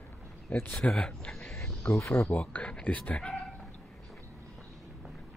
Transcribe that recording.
Let's go for a walk this time.